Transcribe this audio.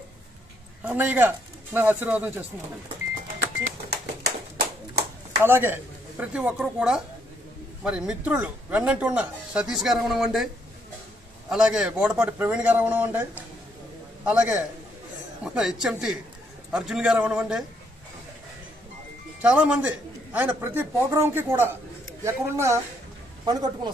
అన్నయ్యగా నా ఆశీర్వాదం చేస్తున్నాను. అలాగే ప్రతి ఒక్కరూ కూడా మరి మిత్రులు వెన్నంటున్న సతీష్ గారు అవనివ్వండి, అలాగే బోడపాటి ప్రవీణ్ గారు అవనివ్వండి, అలాగే మన హెచ్ఎంటి అర్జున్ గారు అవనివ్వండి, చాలామంది ఆయన ప్రతి ప్రోగ్రాంకి కూడా ఎక్కడున్నా పని కట్టుకుని.